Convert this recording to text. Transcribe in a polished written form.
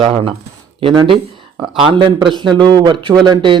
ఉదాహరణ ఏంటంటే ఆన్లైన్ ప్రశ్నలు, వర్చువల్ అంటే.